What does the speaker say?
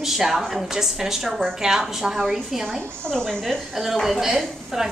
Michelle, and we just finished our workout. Michelle, how are you feeling? A little winded. A little winded. But I